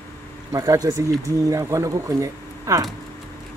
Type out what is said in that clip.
Maka kyerɛ sɛ yɛ din na akwa no koko nyɛ. Ah.